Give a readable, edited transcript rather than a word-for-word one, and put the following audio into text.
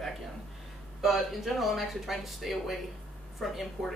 Back in. But in general, I'm actually trying to stay away from importing.